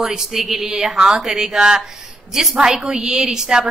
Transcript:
रिश्ते के लिए हाँ करेगा। जिस भाई को ये रिश्ता।